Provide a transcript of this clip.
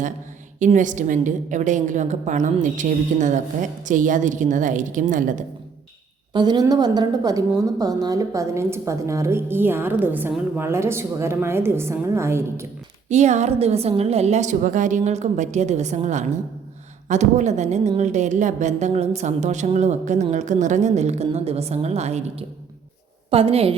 Investment, എവിടെയെങ്കിലുമൊക്കെ പണം നിക്ഷേപിക്കുന്നതൊക്കെ ചെയ്യാതിരിക്കുന്നതായിരിക്കും നല്ലത്. 11, 12, 13, 14, 15, 16 ഈ 6 ദിവസങ്ങൾ വളരെ ശുഭകരമായ ദിവസങ്ങളായിരിക്കും. ഈ 6 ദിവസങ്ങൾ എല്ലാ ശുഭകാര്യങ്ങൾക്കും പറ്റിയ ദിവസങ്ങളാണ്. അതുപോലെ തന്നെ നിങ്ങളുടെ എല്ലാ ബന്ധങ്ങളും സന്തോഷങ്ങളും ഒക്കെ നിങ്ങൾക്ക് നിറഞ്ഞു നിൽക്കുന്ന ദിവസങ്ങളായിരിക്കും. 17.